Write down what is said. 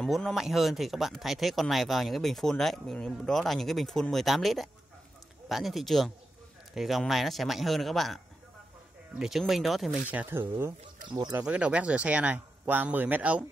Muốn nó mạnh hơn thì các bạn thay thế con này vào những cái bình phun đấy, đó là những cái bình phun 18 lít đấy, bán trên thị trường. Thì dòng này nó sẽ mạnh hơn các bạn ạ. Để chứng minh đó thì mình sẽ thử một là với cái đầu béc rửa xe này qua 10 mét ống.